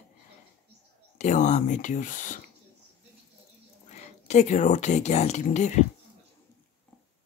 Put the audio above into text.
devam ediyoruz. Tekrar ortaya geldiğimde.